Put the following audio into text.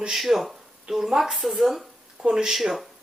Konuşuyor. Durmaksızın konuşuyor.